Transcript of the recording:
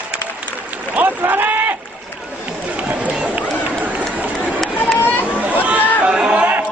お座れ。